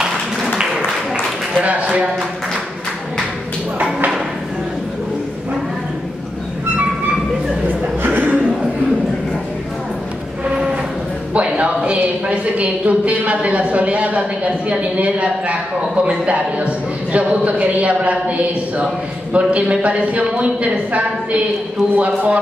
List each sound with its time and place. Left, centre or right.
1.6 s speech: right
3.7 s a sound: right
7.6 s chuckle: right
10.4 s train: right
11.3 s speech: right